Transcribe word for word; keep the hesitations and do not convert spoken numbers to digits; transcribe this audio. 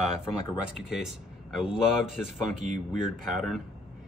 Uh, from like a rescue case. I loved his funky, weird pattern.